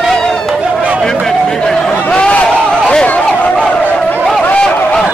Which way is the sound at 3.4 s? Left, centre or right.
Left.